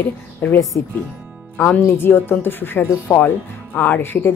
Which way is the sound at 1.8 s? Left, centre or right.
Left.